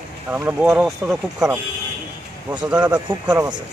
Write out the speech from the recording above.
আর আমরা বোয়ার অবস্থা তো খুব খারাপ, বসার জায়গাটা খুব খারাপ আছে।